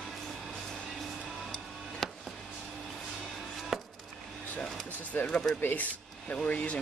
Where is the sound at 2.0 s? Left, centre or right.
Centre.